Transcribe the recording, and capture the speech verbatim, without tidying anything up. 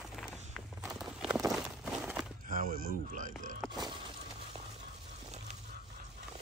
How it moved like that?